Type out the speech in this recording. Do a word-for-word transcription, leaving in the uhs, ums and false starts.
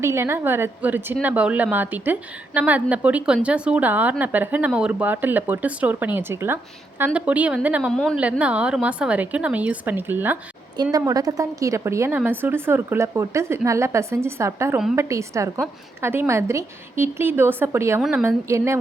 இல்லைன்னா வர ஒரு சின்ன பவுலில் மாற்றிட்டு நம்ம அந்த பொடி கொஞ்சம் சூடு ஆறின பிறகு நம்ம ஒரு பாட்டிலில் போட்டு ஸ்டோர் பண்ணி வச்சுக்கலாம். அந்த பொடியை வந்து நம்ம மூணுலேருந்து ஆறு மாதம் வரைக்கும் நம்ம யூஸ் பண்ணிக்கலாம். இந்த முடக்கத்தான் கீரை பொடியை நம்ம சுடுசோறுக்குள்ளே போட்டு நல்லா பிசைஞ்சு சாப்பிட்டா ரொம்ப டேஸ்ட்டாக இருக்கும். அதே மாதிரி இட்லி தோசை பொடியாகவும் நம்ம எண்ணெய்.